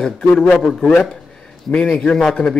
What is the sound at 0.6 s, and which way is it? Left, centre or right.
Speech, centre.